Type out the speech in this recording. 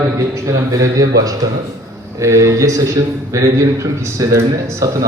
Geçmiş dönem belediye başkanı YESAŞ'ın belediyenin tüm hisselerini satın